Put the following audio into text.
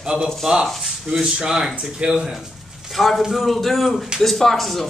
Of a fox who is trying to kill him. Cock-a-doodle-doo, this fox is a